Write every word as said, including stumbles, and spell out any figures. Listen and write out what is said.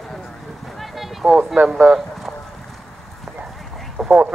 And the fourth member, the fourth.